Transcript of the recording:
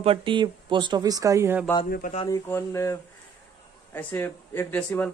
पट्टी post office का ही है, बाद में पता नहीं कौन ऐसे एक डेसिमल।